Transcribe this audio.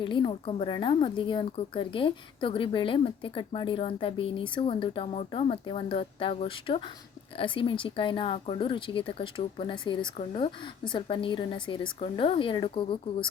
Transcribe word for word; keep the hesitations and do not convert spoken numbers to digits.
ಹೇಳಿ ನೋಡ್ಕೊಂಬರೋಣ. ಮೊದಲಿಗೆ ಒಂದು ಕುಕ್ಕರ್ಗೆ ತೊಗರಿಬೇಳೆ ಮತ್ತು ಕಟ್ ಮಾಡಿರೋವಂಥ ಬೀನೀಸು, ಒಂದು ಟೊಮೊಟೊ ಮತ್ತು ಒಂದು ಹತ್ತಾಗೋಷ್ಟು ಹಸಿಮೆಣ್ಸಿಕಾಯಿನ ಹಾಕ್ಕೊಂಡು ರುಚಿಗೆ ತಕ್ಕಷ್ಟು ಉಪ್ಪನ್ನು ಸೇರಿಸ್ಕೊಂಡು ಸ್ವಲ್ಪ ನೀರನ್ನು ಸೇರಿಸ್ಕೊಂಡು ಎರಡು ಕೂಗು ಕೂಗಿಸ್.